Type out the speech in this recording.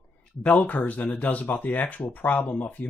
bell curves than it does about the actual problem of